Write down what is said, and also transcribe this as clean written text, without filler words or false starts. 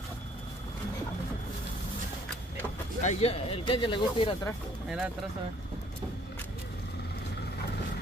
Ay, el que le gusta ir atrás, mira atrás, a ver.